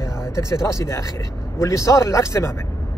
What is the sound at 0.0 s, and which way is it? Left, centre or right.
Speech, left.